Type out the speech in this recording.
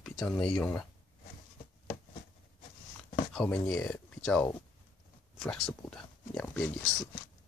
比较耐用了，后面也比较 flexible 的，两边也是。